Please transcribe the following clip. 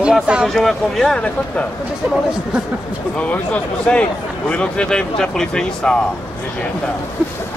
Vás se jako mě, nechoďte. To by se mohli zkusit. No, oni to zkusej, uvědomte, že tady policejní stát, že žijete.